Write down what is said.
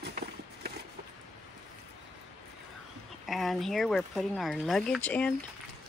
And here we're putting our luggage in.